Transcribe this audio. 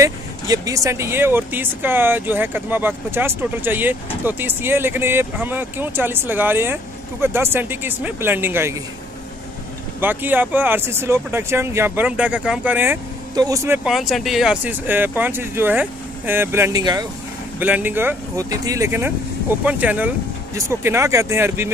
ये 20 सेंटी ये और 30 का जो है कदमा बाकी 50 टोटल चाहिए तो 30 ये, लेकिन ये हम क्यों 40 लगा रहे हैं क्योंकि 10 सेंटी की इसमें ब्लेंडिंग आएगी। बाकी आप RC slow protection या बरम डाक का काम कर रहे हैं तो उसमें 5 सेंटी RC 5 जो है ब्लेंडिंग होती थी, लेकिन ओपन चैनल जिसको किना कहते हैं अरबी में।